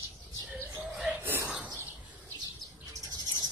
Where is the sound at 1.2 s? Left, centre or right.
Right.